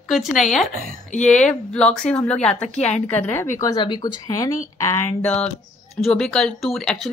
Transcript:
कुछ नहीं है, ये व्लॉग सिर्फ हम लोग यहाँ तक ही एंड कर रहे हैं because अभी कुछ है नहीं। एंड जो भी कल टूर एक्चुअली।